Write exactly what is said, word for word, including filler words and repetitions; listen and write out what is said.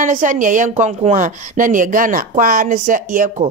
Ne sɛ neɛ yɛnkɔ nko a na neɛ Ghana kwaa ne sɛ yɛkɔ.